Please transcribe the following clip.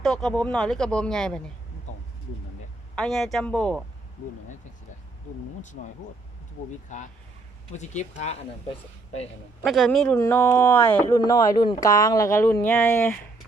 โตะกระบมหน่อยหรือกระบมใหญ่บัดนี้ มันต้องรุ่นนั้นแหละ เอาใหญ่จัมโบ้ รุ่นนั้นแหละจังสิได้รุ่นมันสิน้อยโพดมันสิบ่บิดขามันสิเก็บขาอันนั้นไปอันนั้น มันก็มีรุ่นน้อย รุ่นน้อย รุ่นกลางแล้วก็รุ่นใหญ่